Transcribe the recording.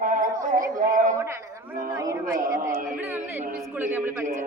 ഇതിലെ റോഡാണ്. നമ്മളൊന്ന് വഴിയുടെ വയലൊക്കെ. ഇവിടെ നമ്മൾ LP സ്കൂളൊക്കെ നമ്മൾ പഠിച്ചത്.